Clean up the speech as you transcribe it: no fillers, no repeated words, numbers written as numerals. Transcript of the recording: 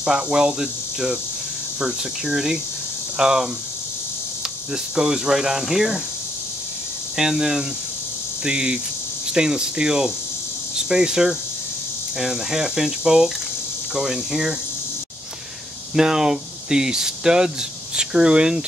Spot welded for security. This goes right on here, and then the stainless steel spacer and the half-inch bolt go in here. Now the studs screw in.